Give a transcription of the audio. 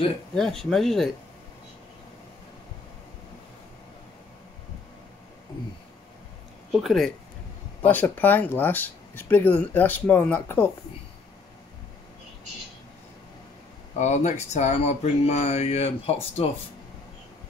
Yeah, she measured it. Look at it. That's a pint glass. It's bigger than, that's smaller than that cup. Next time I'll bring my hot stuff.